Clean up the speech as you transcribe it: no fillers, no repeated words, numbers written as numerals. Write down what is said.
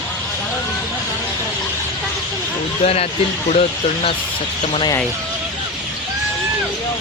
उद्यानातील फुलं तोडण्यास सक्त मनाई आहे.